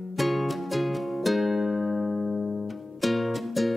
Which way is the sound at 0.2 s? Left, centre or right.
Centre.